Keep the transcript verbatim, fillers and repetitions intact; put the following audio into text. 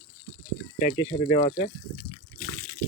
ট্যাঙ্কির সাথে দেওয়া আছে।